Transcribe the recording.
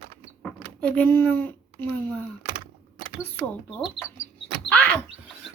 E benim mama. Nasıl oldu? Aa!